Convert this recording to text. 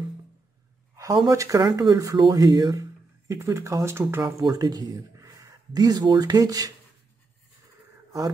How much current will flow here? It will cause to drop voltage here. These voltage are